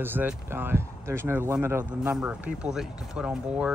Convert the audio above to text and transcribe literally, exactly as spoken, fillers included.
Is that uh, there's no limit of the number of people that you can put on board.